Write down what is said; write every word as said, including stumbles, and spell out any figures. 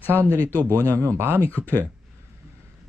사람들이 또 뭐냐면 마음이 급해.